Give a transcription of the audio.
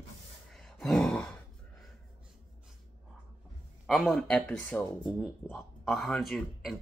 I'm on episode 100.